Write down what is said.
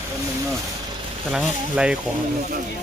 กำลังไล่ของครับ